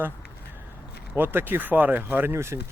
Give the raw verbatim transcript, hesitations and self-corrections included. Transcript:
От такі фари гарнюсінькі.